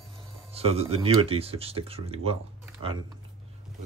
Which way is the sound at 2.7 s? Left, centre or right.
Centre.